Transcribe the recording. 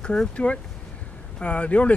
Curve to it. The only